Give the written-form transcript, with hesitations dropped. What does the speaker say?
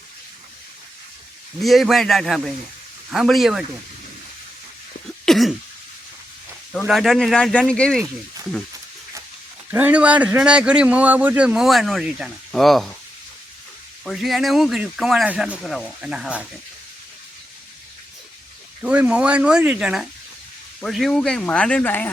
બે ભાઈ દાઠા પહેરે. સાંભળીએ હવે તું તો દાઢાની રાજધાની કેવી છે? ત્રણ વાર સડાઈ કરી મવા બોતો મવા નો જીતાના. ઓહો. પછી એને શું કર્યું? કમાડા ચાલુ કરાવો એના હાળા છે, તો એ મવા ન જીતાના. પછી હું કઈ મારે તો અહીંયા.